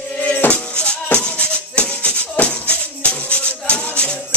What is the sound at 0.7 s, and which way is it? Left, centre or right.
Music, left.